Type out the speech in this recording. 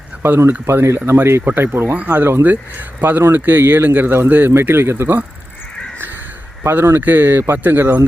11க்கு 17 அந்த மாதிரி கொட்டாய் போடுவோம். அதில் வந்து 11க்கு 7ங்கிறத வந்து மெட்டீரியல் வைக்கிறதுக்கும், 11க்கு 10ங்கிறத வந்து.